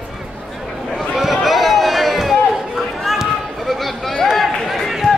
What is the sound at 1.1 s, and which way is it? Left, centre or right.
Run, centre.